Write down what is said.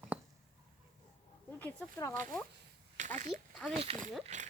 이렇게 쏙 들어가고 다시 닫을 수 있는.